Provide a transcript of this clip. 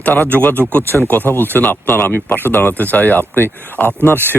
তারা যোগাযোগ করছেন, কথা বলছেন, আপনার আমি পাশে দাঁড়াতে চাই, আপনি আপনার।